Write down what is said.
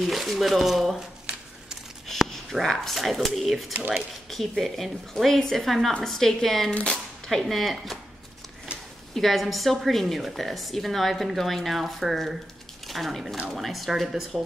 Little straps, I believe, to like keep it in place, if I'm not mistaken, tighten it. You guys, I'm still pretty new at this, even though I've been going now for, I don't even know when I started this whole